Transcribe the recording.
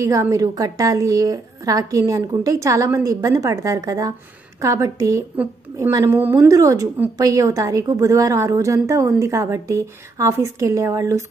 మీరు కట్టాలి రాఖీని అనుకుంటే చాలామంది ఇబ్బంది పడతారు కదా. కాబట్టి మనము ముందు రోజు 30వ తారీఖు బుధవారం ఆ రోజంతా ఉంది కాబట్టి ఆఫీస్కి వెళ్ళే వాళ్ళు,